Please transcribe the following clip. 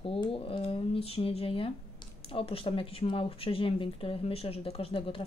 Nic się nie dzieje. Oprócz tam jakichś małych przeziębień, które myślę, że do każdego trafi.